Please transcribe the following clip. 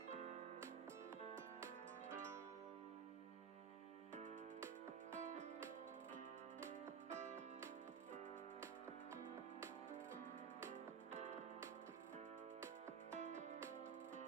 (no speech)